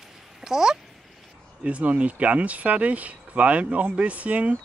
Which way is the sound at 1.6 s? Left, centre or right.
Right.